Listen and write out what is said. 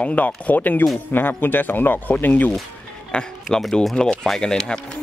2 ดอกโค้ดยังอยู่นะครับกุญแจ 2 ดอกโค้ดยังอยู่ อ่ะเรามาดูระบบไฟกันเลยนะครับ